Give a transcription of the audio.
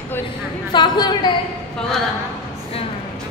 ഫഹു എവിടെ?